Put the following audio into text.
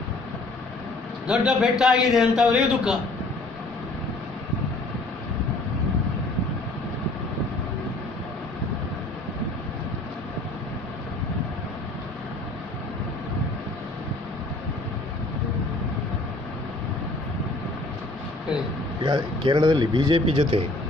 ದೊಡ್ಡ ಪೆಟ್ಟಾಗಿದೆ ಅಂತ ಅವರಿಗೆ ದುಃಖ. ಹೇಳಿ. ಈಗ ಕೇರಳದಲ್ಲಿ BJP ಜೊತೆ.